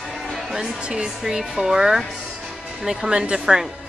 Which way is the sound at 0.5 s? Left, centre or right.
Centre.